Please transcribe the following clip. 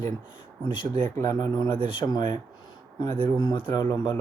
উনি শুধু একলা নন, ওনাদের সময়ে ওনাদের উম্মতরাও লম্বা।